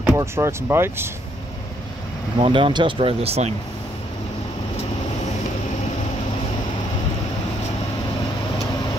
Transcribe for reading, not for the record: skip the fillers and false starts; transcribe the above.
Clark's Trucks and Bikes. Come on down and test drive this thing.